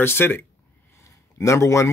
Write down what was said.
Parasitic. Number one.